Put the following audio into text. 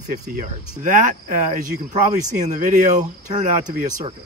50 yards. That, as you can probably see in the video, turned out to be a circus.